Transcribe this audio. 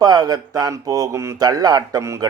தப்பாகத்தான் போகும் தள்ளாட்டம்.